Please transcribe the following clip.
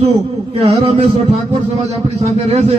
છું કે હર હંમેશા ઠાકોર સમાજ આપણી સાથે રહેશે.